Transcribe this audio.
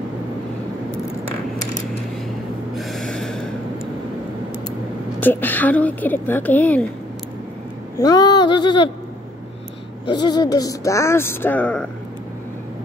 How do I get it back in? No, this is a disaster.